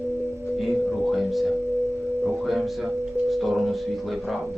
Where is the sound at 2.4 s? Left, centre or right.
Centre.